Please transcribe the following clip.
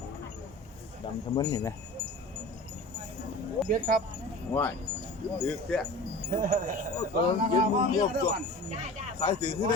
ดำทะมึนเห็นไหม เบียดครับ ง่าย ถือแค่ ตัว 70,000 กว่าตัว ขายถือขึ้น